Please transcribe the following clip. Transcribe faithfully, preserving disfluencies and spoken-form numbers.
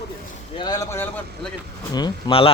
याला याला पकड, याला पकड, याला घे. हम्म, मला.